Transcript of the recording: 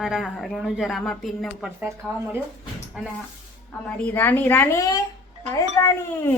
મારા રણુજા રામાપીરનો પ્રસાદ ખાવા મળ્યો. અને અમારી રાની, રાની, હે રાની.